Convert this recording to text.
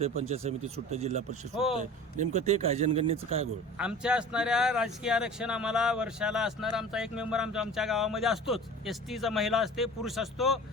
पंचायत समिती सुटते, जिल्हा परिषद सुटते, नेमकं ते काय जनगणनेचं काय गोळ? आमच्या असणाऱ्या राजकीय आरक्षण आम्हाला वर्षाला असणारा आमचा एक मेंबर आमच्या गावामध्ये असतोच. STचा महिला असते, पुरुष असतो.